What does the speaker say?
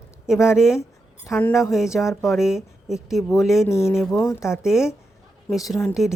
এবারে ঠান্ডা হয়ে যাওয়ার পরে একটি বোলে নিয়ে নেব, তাতে মিশ্রণটি।